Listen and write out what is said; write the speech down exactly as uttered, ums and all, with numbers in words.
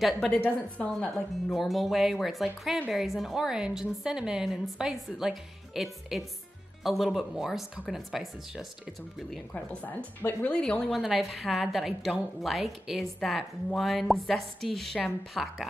But it doesn't smell in that like normal way where it's like cranberries and orange and cinnamon and spices. Like it's, it's a little bit more. Coconut spice is just, it's a really incredible scent. But really the only one that I've had that I don't like is that one Zesty Champaca.